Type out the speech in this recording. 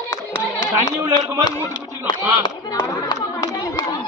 தண்ணி உள்ள இருக்கும்போது மூச்சு பிடிச்சிக்கணும்.